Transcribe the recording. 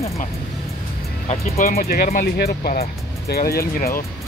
Más. Aquí podemos llegar más ligero para llegar allá al mirador.